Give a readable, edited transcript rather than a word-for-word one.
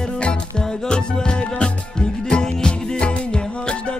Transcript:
Rób tego złego, nigdy, nigdy nie chodź do